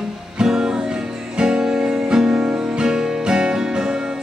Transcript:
(no speech)